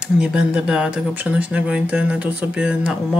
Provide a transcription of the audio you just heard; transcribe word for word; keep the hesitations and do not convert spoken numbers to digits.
Nie będę brała tego przenośnego internetu sobie na umowę.